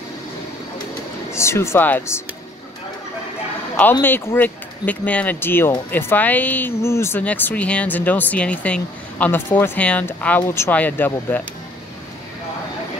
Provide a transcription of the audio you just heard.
2 fives. I'll make Rick McMahon a deal. If I lose the next 3 hands and don't see anything on the fourth hand, I will try a double bet.